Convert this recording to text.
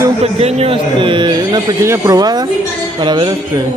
Una pequeña probada para ver.